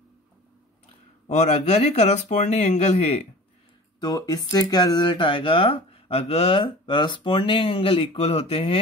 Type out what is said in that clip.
और अगर ये करस्पॉन्डिंग एंगल है तो इससे क्या रिजल्ट आएगा, अगर corresponding angle equal होते हैं।